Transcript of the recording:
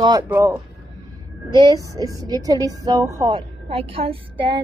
God, bro. This is literally so hot. I can't stand.